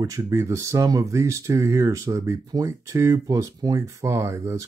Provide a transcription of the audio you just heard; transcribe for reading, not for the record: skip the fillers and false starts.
Which would be the sum of these two here. So that'd be 0.2 plus 0.5. That's